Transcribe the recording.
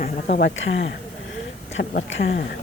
แล้วก็วัดค่า คัดวัดค่า